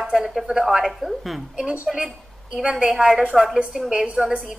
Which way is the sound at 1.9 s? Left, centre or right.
Centre.